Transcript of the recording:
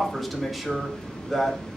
Offers to make sure that